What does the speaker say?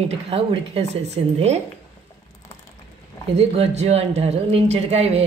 నీట్గా ఉడికేసేసింది. ఇది గొజ్జు అంటారు. నించిడికాయ.